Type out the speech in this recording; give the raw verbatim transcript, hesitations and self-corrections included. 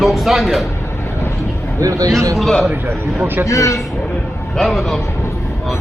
doksan gel. Buyur dayıcığım. yüz burada. yüz. Ver bakalım.